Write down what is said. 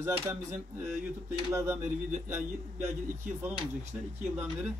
Zaten bizim YouTube'da yıllardan beri video, yani belki de 2 yıl falan olacak işte. 2 yıldan beri.